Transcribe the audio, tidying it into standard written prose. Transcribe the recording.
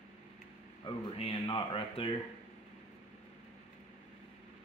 Overhand knot right there.